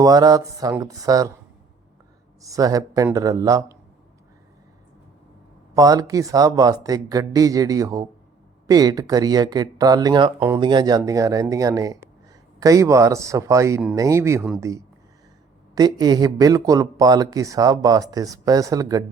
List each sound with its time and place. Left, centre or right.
0.0 s speech: centre
2.4 s speech: centre
5.7 s speech: centre